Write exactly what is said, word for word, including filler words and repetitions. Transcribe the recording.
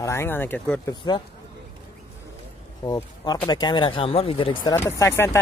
Rang anaka ko'rib turibsizlar. Xo'p, orqada kamera ham bor, videoregistrator sakson.